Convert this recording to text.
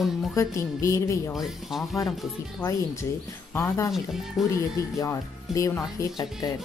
உன் முகத்தின் வேர்வையால் ஆகாரம் புசிப்பாய் என்று ஆதாமிடம் கூறியது யார்? தேவனாகிய கர்த்தர்.